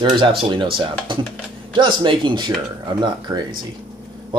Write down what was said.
There is absolutely no sound. Just making sure I'm not crazy.